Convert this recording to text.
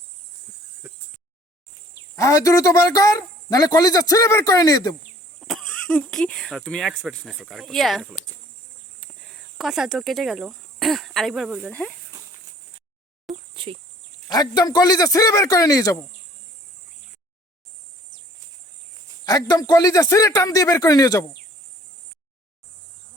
হ্যাঁ, দ্রুত বের কর, নাহলে কলিজা ছিঁড়ে বের করে নিয়ে দেবো। কি? না, তুমি এক্সপেক্ট নিছো, কারেক্ট। Yeah. কথা তো কেটে গেল, আরেকবার বলবেন? হ্যাঁ, থ্রি। একদম কলিজা ছিঁড়ে বের করে নিয়ে যাব, একদম কলিজা ছিঁড়ে টান দিয়ে বের করে নিয়ে যাব।